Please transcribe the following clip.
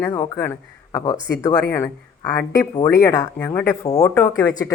നോക്കുകയാണ്. അപ്പോൾ സിദ്ധു പറയാണ്, അടിപൊളിയടാ, ഞങ്ങളുടെ ഫോട്ടോ ഒക്കെ വെച്ചിട്ട്.